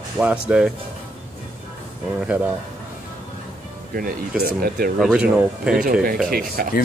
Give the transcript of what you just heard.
Last day. We're going to head out. We're going to eat at the original Pancake House.